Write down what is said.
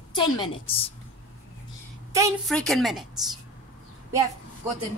10 minutes. 10 freaking minutes. We have gotten.